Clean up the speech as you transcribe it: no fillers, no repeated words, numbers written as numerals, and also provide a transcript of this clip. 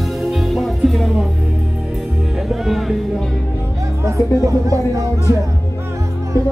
Martina, man. And that one, you know. I say big up everybody out here. Big